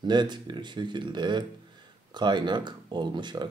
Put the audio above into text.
Net bir şekilde kaynak olmuş.